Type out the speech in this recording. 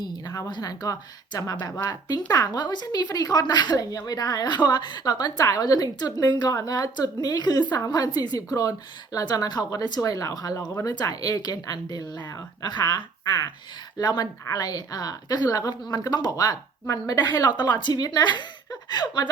นะคะ เพราะฉะนั้นก็จะมาแบบว่าติ้งต่างว่าโอ้ยฉันมี frikort นะอะไรเงี้ยไม่ได้เพราะว่าเราต้องจ่ายมาจนถึงจุดหนึ่งก่อนนะ จุดนี้คือ 3,040 โครน หลังจากนั้นเขาก็ได้ช่วยเราค่ะ เราก็ไม่ต้องจ่าย egenandel แล้วนะคะแล้วมันอะไรก็คือเราก็มันก็ต้องบอกว่ามันไม่ได้ให้เราตลอดชีวิตนะ มันจะ